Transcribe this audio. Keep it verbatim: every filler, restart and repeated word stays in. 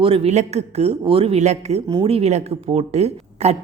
ஒரு விளக்குக்கு ஒரு விளக்கு மூடி விளக்கு போட்டு. கட்.